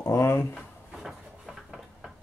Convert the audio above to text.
On.